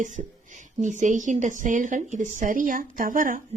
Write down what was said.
நீ செய்கின்ற செயல்கள் இது சரியா தவறா?